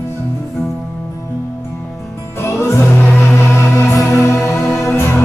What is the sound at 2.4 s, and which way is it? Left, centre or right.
Music, left.